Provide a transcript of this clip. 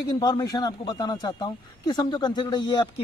एक इंफॉर्मेशन आपको बताना चाहता हूँ कि समझो कंसिडर ये आपकी।